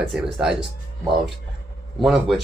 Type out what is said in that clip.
Lightsabers that I just loved. One of which